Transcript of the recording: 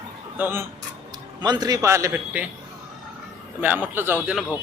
तर मंत्री पाहायला भेटते. तर म्या म्हटलं जाऊ दे ना भाऊ.